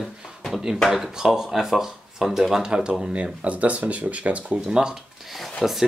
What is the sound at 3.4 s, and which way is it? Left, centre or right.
Speech, right.